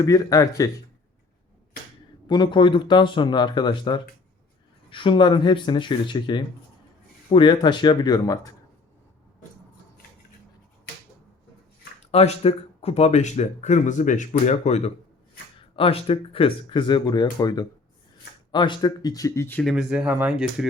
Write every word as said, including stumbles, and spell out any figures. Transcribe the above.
Bir erkek. Bunu koyduktan sonra arkadaşlar şunların hepsini şöyle çekeyim. Buraya taşıyabiliyorum artık. Açtık kupa beşli. Kırmızı beş buraya koyduk. Açtık kız. Kızı buraya koyduk. Açtık iki ikilimizi hemen getiriyoruz.